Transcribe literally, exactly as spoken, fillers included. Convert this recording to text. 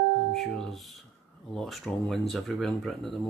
I'm sure there's a lot of strong winds everywhere in Britain at the moment.